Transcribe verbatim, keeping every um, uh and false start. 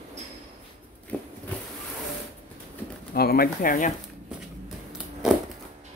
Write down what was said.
Rồi cái máy tiếp theo nhá.